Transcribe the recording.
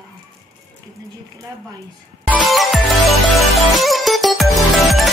कितने जीत के लाए? 22।